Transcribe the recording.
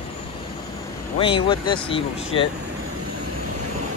We ain't with this evil shit.